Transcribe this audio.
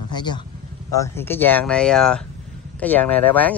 Thấy chưa? Rồi thì cái vàng này để bán.